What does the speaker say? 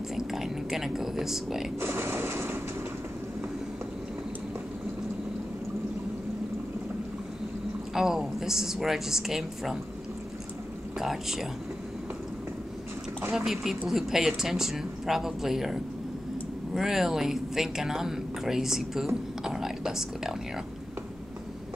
I think I'm gonna go this way. Oh, this is where I just came from. Gotcha. All of you people who pay attention probably are really thinking I'm crazy poo. All right, let's go down here.